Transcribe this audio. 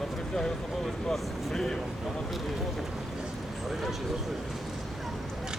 Присяги особовий склад. Привіт. Командир взводу.